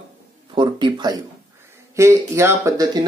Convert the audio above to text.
45. हे या पद्धतीनं.